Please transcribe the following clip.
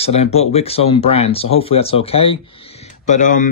And I bought Wix own brand, so hopefully that's okay. But